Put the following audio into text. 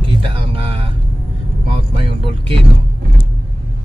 Kita ang Mount Mayon Volcano.